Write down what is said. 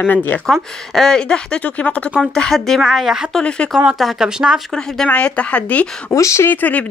ديالكم. إذا حطيتوا كيما قلت لكم التحدي معايا، حطوا لي في commentaire هكا باش نعرف شكون راح يبدا معايا التحدي واش شريتوا لي.